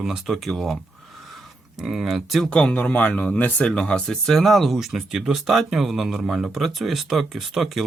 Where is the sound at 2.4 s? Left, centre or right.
Centre.